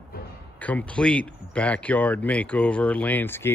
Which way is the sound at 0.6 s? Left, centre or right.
Centre.